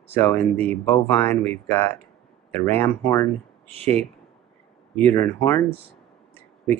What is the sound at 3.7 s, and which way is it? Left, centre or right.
Speech, right.